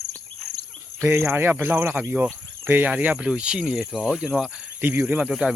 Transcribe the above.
ဘယ်ຢာတွေကဘလောက်လာပြီးတော့ဘယ်ຢာတွေကဘယ်လိုရှိနေလဲဆိုတော့ကျွန်တော်ကဒီဗီဒီယိုလေးမှာပြောပြ။